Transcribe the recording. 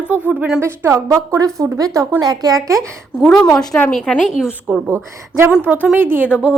অল্প ফুটবে না, বেশ টকবক করে ফুটবে, তখন একে একে গুঁড়ো মশলা আমি এখানে ইউজ করব। যেমন প্রথমেই দিয়ে দেবো।